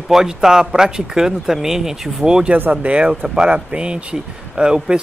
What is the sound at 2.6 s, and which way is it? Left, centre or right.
Speech, right.